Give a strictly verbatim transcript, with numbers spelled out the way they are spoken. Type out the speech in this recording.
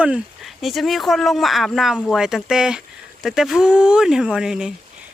นี่จะมีคนลงมาอาบน้ำห้วยตั้งแต่ตั้งแต่พูนเห็นบ่นี่นี่